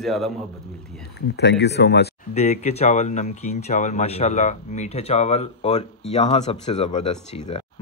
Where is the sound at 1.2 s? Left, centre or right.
Left.